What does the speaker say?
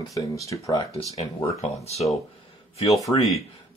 Things to practice and work on. So feel free.